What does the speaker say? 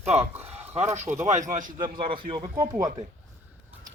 Так, хорошо, давай, значить, будемо зараз його викопувати.